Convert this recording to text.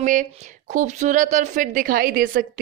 में खूबसूरत और फिट दिखाई दे सकती।